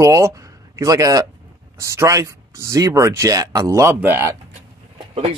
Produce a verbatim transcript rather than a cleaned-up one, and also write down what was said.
Cool. He's like a striped zebra jet. I love that. But these